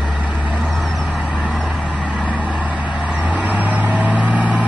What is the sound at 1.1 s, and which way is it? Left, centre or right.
Vehicle, centre.